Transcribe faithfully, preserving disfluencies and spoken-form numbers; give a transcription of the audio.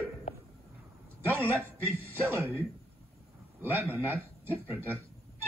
Don't let's be silly. Lemon, that's different. That's